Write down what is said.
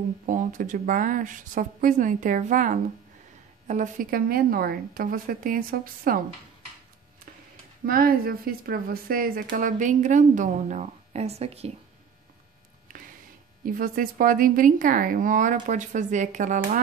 Um ponto de baixo, só pus no intervalo, ela fica menor. Então, você tem essa opção. Mas eu fiz pra vocês aquela bem grandona, ó, essa aqui. E vocês podem brincar, uma hora pode fazer aquela lá.